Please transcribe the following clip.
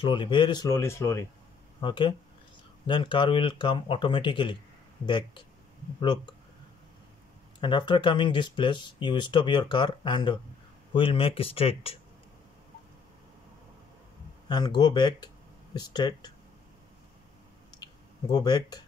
Slowly, very slowly, slowly. Okay, then car will come automatically back. Look, and after coming this place, you stop your car and will make straight and go back straight, go back.